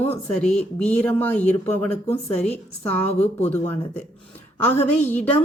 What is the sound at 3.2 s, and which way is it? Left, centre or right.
Speech, left.